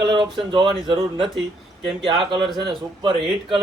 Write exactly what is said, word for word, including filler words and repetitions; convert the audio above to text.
Colour option જોવાની જરૂર નથી, કેમ કે આ કલર છે ને super hit colour.